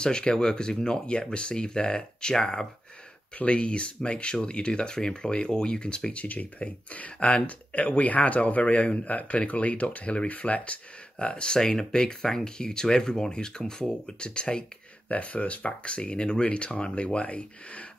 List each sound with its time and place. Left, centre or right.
0.0 s speech: left
3.3 s speech: left
7.7 s speech: left
15.0 s speech: left